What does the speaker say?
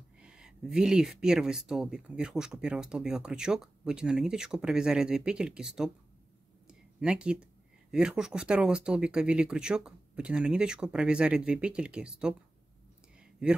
Ввели в первый столбик, верхушку первого столбика крючок, вытянули ниточку, провязали 2 петельки, стоп. Накид. В верхушку второго столбика ввели крючок, вытянули ниточку, провязали 2 петельки, стоп.